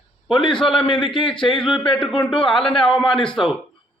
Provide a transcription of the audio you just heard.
Police వాళ్ళ మీదకి చేయి చూపెట్టుకుంటూ వాళ్ళని అవమానిస్తావు.